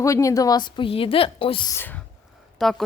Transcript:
Сьогодні до вас поїде ось так.